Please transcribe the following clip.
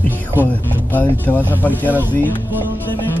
Hijo de tu padre, ¿te vas a parquear así?